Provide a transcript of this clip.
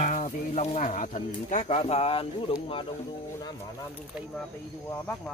Thì long thần các cả thần du đông mà đông du nam mà nam du tây mà tây du bắc mà.